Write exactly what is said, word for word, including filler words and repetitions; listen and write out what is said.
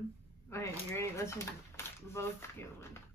Okay, you ready? Let's just both get one.